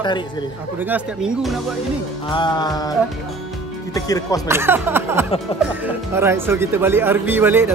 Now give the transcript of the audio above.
Tarik sekali. Aku dengar setiap minggu nak buat gini. Ah, kita kira kos balik. Alright, so kita balik RV balik.